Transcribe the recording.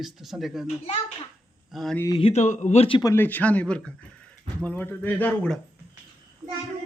दिसतं संध्याकाळ. आणि इथं वरची पण लई छान आहे बरं का. तुम्हाला वाटत, दार उघडा.